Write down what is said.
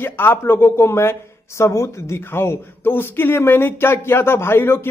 आप लोगों को मैं सबूत दिखाऊं। तो उसके लिए मैंने क्या किया था भाई लोग कि